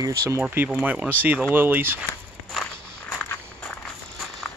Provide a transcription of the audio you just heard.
Some more people might want to see the lilies.